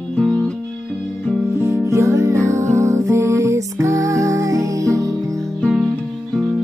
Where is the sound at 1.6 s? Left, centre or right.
Right.